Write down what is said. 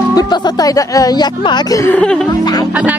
พูดภาษาไทยได้ยากมาก ภาษา